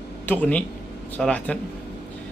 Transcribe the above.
تغني صراحة.